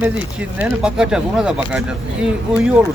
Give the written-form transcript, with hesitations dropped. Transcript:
İçinden bakacağız, ona da bakacağız. İyi, iyi olur.